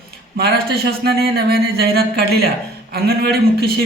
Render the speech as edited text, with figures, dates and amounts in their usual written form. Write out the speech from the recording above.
महाराष्ट्र शासनाने नव्याने जाहिरात काढलेल्या अंगणवाडी मुख्य.